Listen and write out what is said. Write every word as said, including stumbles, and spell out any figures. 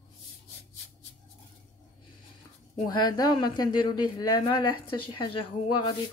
وهذا ما كنديروا ليه لا ما لا حتى شي حاجة، هو غادي.